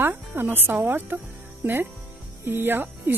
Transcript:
A nossa horta, né? E